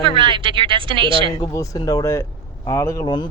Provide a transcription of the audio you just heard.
Arrived at your destination. Iranian കുബൂസിന്റെ അവിടെ ആളുകളുണ്ട്.